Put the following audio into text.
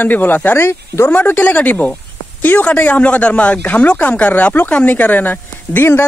भी बोला था, अरे दरमा तो के लिए काटिबो, क्यों काटेगा हम लोग का दरमा? हम लोग काम कर रहे हैं, आप लोग काम नहीं कर रहे हैं ना। दिन रात।